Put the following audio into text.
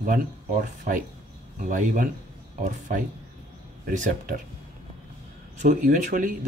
1 or 5, Y1 or 5 receptor. So eventually